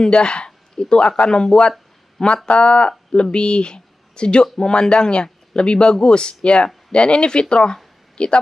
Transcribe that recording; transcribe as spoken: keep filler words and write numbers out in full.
Indah, itu akan membuat mata lebih sejuk memandangnya, lebih bagus ya. Dan ini fitrah. Kita.